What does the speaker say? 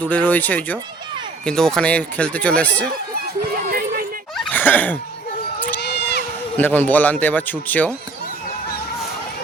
দূরে রয়েছে ওই যে, কিন্তু ওখানে খেলতে চলে এসছে। দেখুন বল আনতে এবার ছুটছে ও।